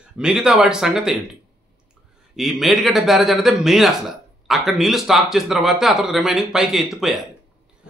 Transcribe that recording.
మిగతా వాటి సంగతి ఏంటి? ఈ మేడిగడ్డ బ్యారేజ్ అనేది మెయిన్. అసలు అక్కడ నీళ్లు స్టాక్ చేసిన తర్వాత ఆ తర్వాత రిమైనింగ్ పైకి ఎత్తిపోయాలి.